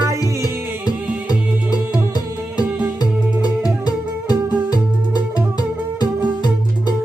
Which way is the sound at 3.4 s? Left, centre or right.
Left.